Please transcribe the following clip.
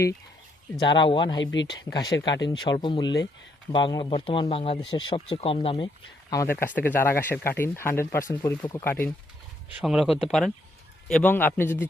যারা one hybrid ঘাসের cutting স্বল্প মূল্যে বর্তমান বাংলাদেশের সবচেয়ে কম দামে আমাদের কাছ থেকে জারা ঘাসের কাটিং 100% পরিপক্ক কাটিং সংগ্রহ করতে পারেন। এবং আপনি যদি